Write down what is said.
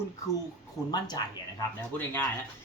คุณมั่นใจนะครับนะพูดง่ายๆนะ